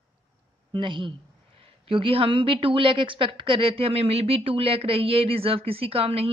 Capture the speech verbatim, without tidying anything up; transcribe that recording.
नहीं, क्योंकि हम भी टू लाख एक्सपेक्ट कर रहे थे, हमें मिल भी टू लाख रही है, रिजर्व किसी काम नहीं।